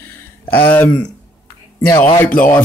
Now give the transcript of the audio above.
Now, I hope that I've